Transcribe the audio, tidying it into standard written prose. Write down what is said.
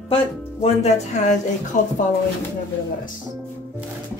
But one that has a cult following nevertheless.